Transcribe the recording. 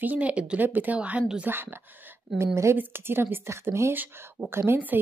فينا الدولاب بتاعه عنده زحمة من ملابس كتيرة ما بيستخدمهاش، وكمان.